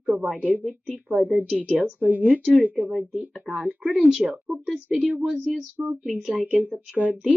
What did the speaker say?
provided with the further details for you to recover the account credential. Hope this video was useful. Please like and subscribe the